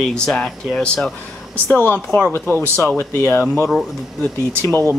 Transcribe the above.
Exact here. So still on par with what we saw with the T-Mobile.